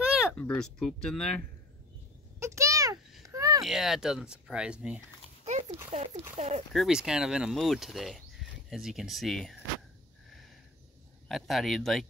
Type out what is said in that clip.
Bruce pooped in there? It's there. Poop. Yeah, it doesn't surprise me. Kirby's kind of in a mood today, as you can see. I thought he'd like